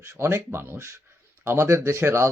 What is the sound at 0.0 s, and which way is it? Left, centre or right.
Speech, right.